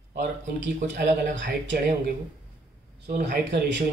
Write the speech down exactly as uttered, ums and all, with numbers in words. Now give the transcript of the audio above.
और उनकी कुछ अलग अलग हाइट चढ़े होंगे वो, सो उन हाइट का रेशियो।